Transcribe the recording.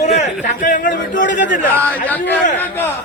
ചക്ക ഞങ്ങൾ വിട്ടുകൊടുക്കത്തില്ല. 500.